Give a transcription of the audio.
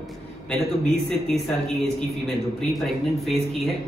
पहले तो 20 से 30 साल की एज की फीमेल जो pre pregnant phase की है।